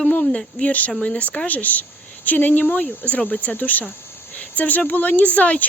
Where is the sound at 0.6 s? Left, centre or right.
Left.